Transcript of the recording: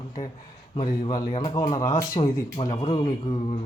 అంటే మరి వాళ్ళ వెనక ఉన్న రహస్యం ఇది. వాళ్ళు ఎవరు మీకు.